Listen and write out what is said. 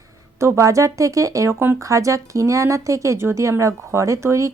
তো বাজার থেকে এরকম খাজা কিনে আনা থেকে যদি আমরা ঘরে তৈরি